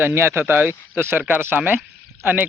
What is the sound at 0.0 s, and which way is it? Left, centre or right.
Speech, right.